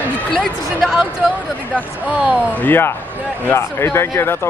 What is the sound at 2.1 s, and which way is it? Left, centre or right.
Speech, centre.